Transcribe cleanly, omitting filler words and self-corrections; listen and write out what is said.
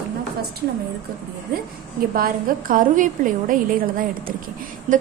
First நம்ம எடுக்கக்கூடியது இங்கே பாருங்கள், கருவேப்பிலையோட இலைகளை தான் எடுத்திருக்கேன். இந்த